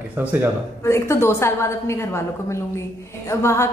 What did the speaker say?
सबसे ज्यादा? एक तो 2 साल बाद अपने घर वालों को मिलूंगी। वहाँ।